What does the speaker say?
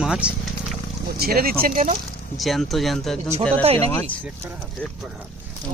মাছ ছেড়ে দিচ্ছেন কেন? জ্যান্ত জ্যান্ত একদম ছোট তাই নাকি? তেলাপিয়া মাছ।